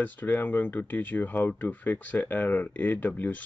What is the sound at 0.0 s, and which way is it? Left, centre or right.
Speech, left.